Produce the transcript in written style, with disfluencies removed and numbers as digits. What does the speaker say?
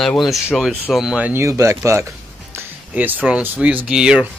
I want to show you some my new backpack. It's from SwissGear.